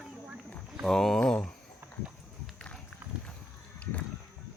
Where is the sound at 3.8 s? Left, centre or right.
Centre.